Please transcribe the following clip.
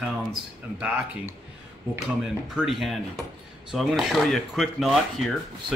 Pounds and backing will come in pretty handy. So I'm going to show you a quick knot here so